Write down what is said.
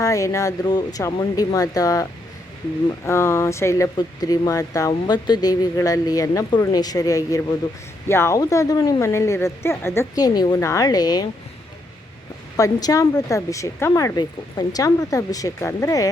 ಏನಾದರೂ ಚಾಮುಂಡಿ ಮಾತಾ, ಶೈಲಪುತ್ರಿ ಮಾತಾ, 9 ದೇವಿಗಳಲ್ಲಿ ಅನ್ನಪೂರ್ಣೇಶ್ವರಿ ಆಗಿರ್ಬೋದು, ಯಾವುದಾದ್ರೂ ನಿಮ್ಮ ಮನೇಲಿರುತ್ತೆ, ಅದಕ್ಕೆ ನೀವು ನಾಳೆ ಪಂಚಾಮೃತ ಅಭಿಷೇಕ ಮಾಡಬೇಕು. ಪಂಚಾಮೃತ ಅಭಿಷೇಕ ಅಂದರೆ.